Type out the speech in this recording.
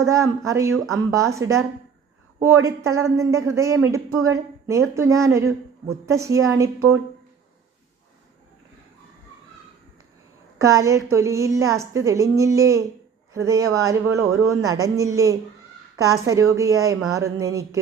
ഓതാം അറിയൂ അംബാസിഡർ. ഓടിത്തളർന്നെൻ്റെ ഹൃദയമിടിപ്പുകൾ നേർത്തു ഞാനൊരു മുത്തശ്ശിയാണിപ്പോൾ. കാലിൽ തൊലിയില്ല, അസ്ഥി തെളിഞ്ഞില്ലേ, ഹൃദയവാൽവുകൾ ഓരോന്നടഞ്ഞില്ലേ, കാസരോഗിയായി മാറുന്നെനിക്ക്.